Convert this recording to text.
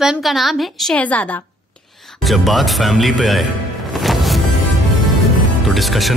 Film का नाम है शहजादा। जब बात फैमिली पे आए तो डिस्कशन।